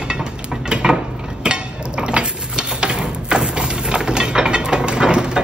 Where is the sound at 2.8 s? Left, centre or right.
Right.